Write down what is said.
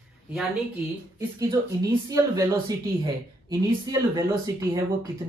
यानी कि इसकी जो इनिशियल वेलोसिटी है, इनिशियल वेलोसिटी है वो कितनी?